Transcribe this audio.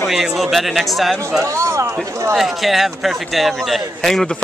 A little better next time, but can't have a perfect day every day. Hanging with the